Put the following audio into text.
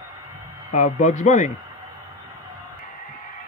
of Bugs Bunny.